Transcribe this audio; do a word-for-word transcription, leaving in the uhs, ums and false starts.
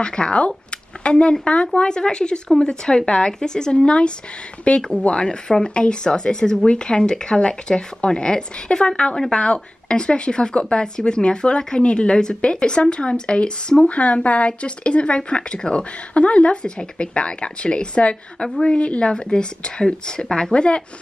Back out. And then bag wise, I've actually just gone with a tote bag. This is a nice big one from ASOS. It says Weekend Collectif on it. If I'm out and about, and especially if I've got Bertie with me, I feel like I need loads of bits. But sometimes a small handbag just isn't very practical. And I love to take a big bag actually. So I really love this tote bag with it.